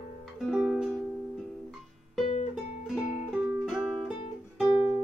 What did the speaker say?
(no speech)